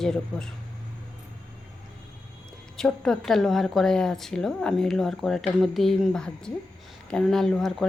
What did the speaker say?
উপর। ছোট্ট একটা লোহার কড়াইয়া ছিল, আমি ওই লোহার কড়াইটার মধ্যেই ভাজছি, কেননা লোহার কড়াই।